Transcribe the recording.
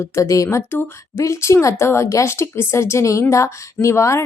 ಮತ್ತು ಬೆಲ್ಚಿಂಗ್ ಅಥವಾ ಗ್ಯಾಸ್ಟ್ರಿಕ್ ವಿಸರ್ಜನೆಯಿಂದ ನಿವಾರಣೆ.